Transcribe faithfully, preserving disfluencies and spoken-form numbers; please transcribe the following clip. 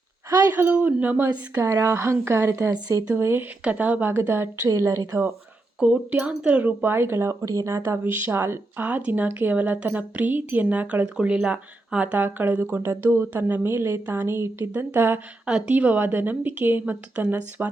Hi, hello, ನಮಸ್ಕಾರ. ಅಹಂಕಾರದ ಸೇತುವೆ ಕಥಾಭಾಗದ ಟ್ರೇಲರ್ ಇದು. ಕೋಟ್ಯಾಂತರ ರೂಪಾಯಿಗಳ ಒಡೆಯನಾದ ವಿಶಾಲ್ ಆ ದಿನ ಕೇವಲ ತನ್ನ ಪ್ರೀತಿಯನ್ನು ಕಳೆದುಕೊಳ್ಳಿಲ್ಲ. ಆತ ಕಳೆದುಕೊಂಡದ್ದು ತನ್ನ ಮೇಲೆ ತಾನೇ ಇಟ್ಟಿದ್ದಂಥ ಅತೀವವಾದ ನಂಬಿಕೆ ಮತ್ತು ತನ್ನ ಸ್ವ.